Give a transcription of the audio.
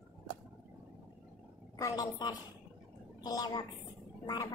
Condenser, relay box 12।